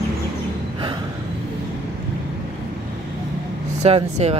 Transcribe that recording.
San Sebastián.